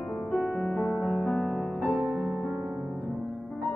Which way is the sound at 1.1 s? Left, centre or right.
Centre.